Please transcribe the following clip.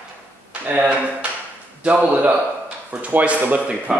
and double it up for twice the lifting power.